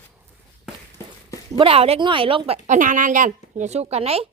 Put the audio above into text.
บ่ได้เอาเด็กน้อยลงไปเอานานๆยันอย่าสู้กันเลย